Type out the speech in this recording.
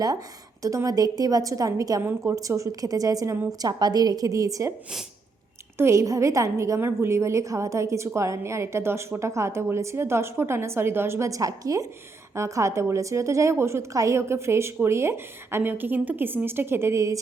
তো তোমরা দেখতেই পাচ্ছ তানভি কেমন করছে, ওষুধ খেতে চাইছে না, মুখ চাপা দিয়ে রেখে দিয়েছে। তো এইভাবেই তানভিকে আমার ভুলিয়ে ভালিয়ে খাওয়াতে হয়, কিছু করার নেই। আর এটা 10 ফোঁটা খাওয়াতে বলেছিল, 10 ফোঁটা না সরি 10 বার ঝাঁকিয়ে খাওয়াতে বলেছিল। তো যাই হোক, ওষুধ খাইয়ে ওকে ফ্রেশ করিয়ে আমি ওকে কিন্তু কিশমিশটা খেতে দিয়ে দিয়েছি।